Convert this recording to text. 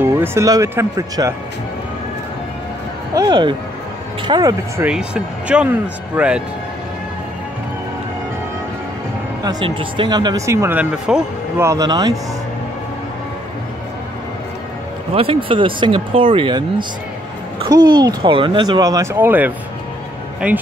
It's a lower temperature. Oh, carob tree, St. John's bread. That's interesting. I've never seen one of them before. Rather nice. Well, I think for the Singaporeans, cool tolerant. There's a rather nice olive.